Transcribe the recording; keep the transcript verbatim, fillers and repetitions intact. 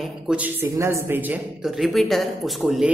कुछ सिग्नल्स भेजे तो रिपीटर उसको ले।